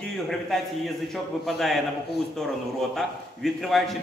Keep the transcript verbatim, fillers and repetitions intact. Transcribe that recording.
Дією гравітації язичок випадає на бокову сторону рота, відкриваючи.